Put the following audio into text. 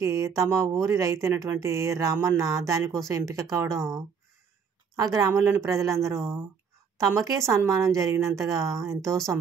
తమ ఊరి రైతైనటువంటి రామన్న దానికోసం ఎంపిక కావడం, ఆ గ్రామంలోని ప్రజలందరూ తమకే సన్మానం జరిగినంతగా ఎంతో.